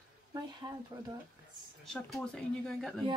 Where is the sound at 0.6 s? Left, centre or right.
Centre.